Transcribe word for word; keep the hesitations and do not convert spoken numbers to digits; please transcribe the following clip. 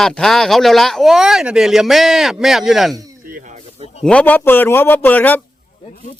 ดทาเขาแล้วละโอ้ยนั่นเดเหลี่ยมแมบแมบอยู่นั่น หัวบ่เปิดหัวบ่เปิดครับ